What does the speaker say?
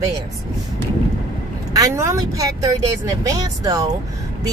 Advance. I normally pack 30 days in advance though,